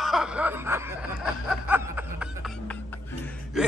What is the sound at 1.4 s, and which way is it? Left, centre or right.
Snicker, centre.